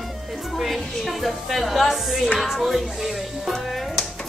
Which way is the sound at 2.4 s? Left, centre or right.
Centre.